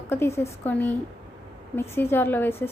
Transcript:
తొక్క తీసేసుకొని మిక్సీ జార్లో వేసేసి.